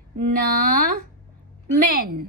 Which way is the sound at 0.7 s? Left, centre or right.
Right.